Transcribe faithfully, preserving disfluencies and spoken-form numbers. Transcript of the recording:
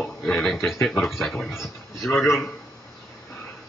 連携して努力したいと思います。石破君。